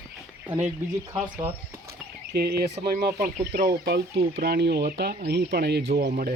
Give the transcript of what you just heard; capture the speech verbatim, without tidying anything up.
અને એક બીજી ખાસ વાત કે એ સમયમાં પણ કૂતરાઓ પાલતુ પ્રાણીઓ હતા, અહીં પણ એ જોવા મળે.